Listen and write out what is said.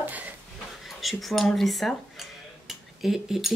Je vais pouvoir enlever ça. Et.